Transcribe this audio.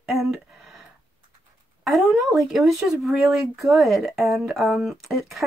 And I don't know, like, it was just really good, and it